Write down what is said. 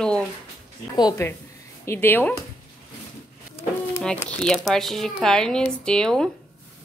Cooper. E deu? Aqui, a parte de carnes deu.